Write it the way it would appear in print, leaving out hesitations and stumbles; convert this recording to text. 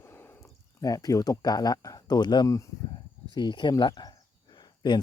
เนี่ยผิวตกกะละ ตูดเริ่ม สีเข้มละ เปลี่ยน